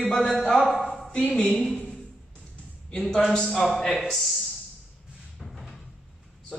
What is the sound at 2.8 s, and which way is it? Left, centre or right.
Speech, centre.